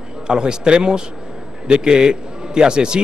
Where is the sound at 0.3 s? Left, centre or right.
Right.